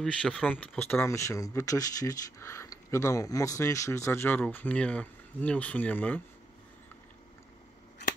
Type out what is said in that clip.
Oczywiście front postaramy się wyczyścić. Wiadomo, mocniejszych zadziorów nie usuniemy.